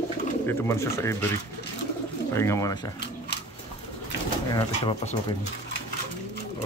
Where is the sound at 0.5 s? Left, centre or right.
Centre.